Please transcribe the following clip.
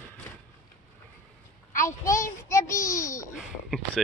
I saved the bee.